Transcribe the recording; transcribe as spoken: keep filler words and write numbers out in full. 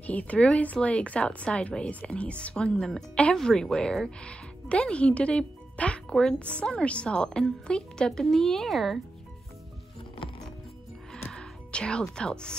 He threw his legs out sideways and he swung them everywhere. Then he did a backward somersault and leaped up in the air. Gerald felt